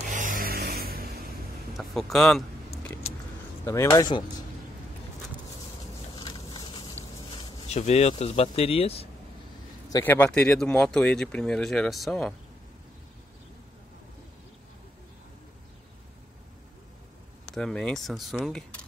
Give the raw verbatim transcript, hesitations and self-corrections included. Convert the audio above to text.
Tá focando? Aqui. Também vai junto. Deixa eu ver outras baterias. Essa aqui é a bateria do Moto E de primeira geração, ó. Também Samsung.